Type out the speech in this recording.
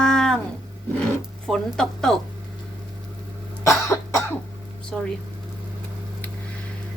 าง ฝนตกตก Sorry.